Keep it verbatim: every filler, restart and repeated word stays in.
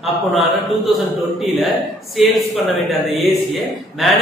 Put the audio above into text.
அப்போ நான் two thousand டுவெண்ட்டில sales பண்ண வேண்டிய அந்த ஏசியை.